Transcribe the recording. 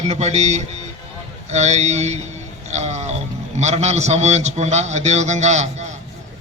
పడి ఈ మరణాలు సంభవించకుండా, అదేవిధంగా.